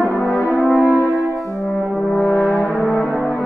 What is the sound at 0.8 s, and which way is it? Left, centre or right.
French horn, left.